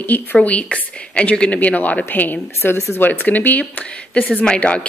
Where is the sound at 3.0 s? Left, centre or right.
Left.